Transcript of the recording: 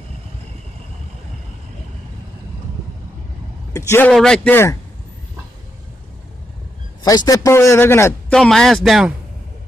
It's yellow right there. If I step over there, they're gonna throw my ass down.